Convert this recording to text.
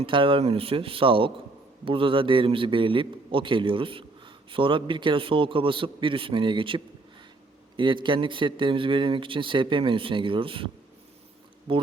İnterval menüsü, sağ ok. Burada da değerimizi belirleyip OK'liyoruz. Sonra bir kere sol oka basıp bir üst menüye geçip iletkenlik setlerimizi belirlemek için SP menüsüne giriyoruz.